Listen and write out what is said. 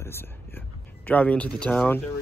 Yeah. Driving into the town.